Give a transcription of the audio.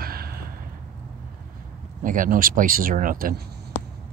I got no spices or nothing.